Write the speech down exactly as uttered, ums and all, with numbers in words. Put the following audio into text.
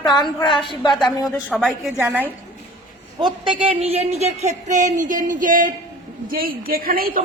প্রাণ ভরা আশীর্বাদ আমি ওদের সবাইকে জানাই। প্রত্যেকে নিজের নিজের ক্ষেত্রে, নিজের নিজের যেই যেখানেই।